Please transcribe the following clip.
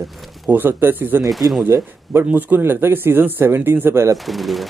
हो सकता है सीजन 18 हो जाए, बट मुझको नहीं लगता कि सीजन 17 से पहले आपको मिलेगा।